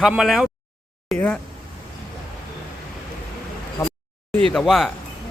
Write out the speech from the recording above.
ทำมาแล้ว นะฮะ ทำที่แต่ว่า